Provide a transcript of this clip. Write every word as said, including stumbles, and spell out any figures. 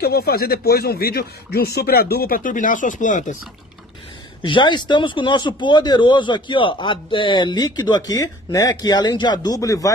Que eu vou fazer depois um vídeo de um super adubo para turbinar suas plantas. Já estamos com o nosso poderoso aqui, ó, é, líquido aqui, né? Que além de adubo, ele vai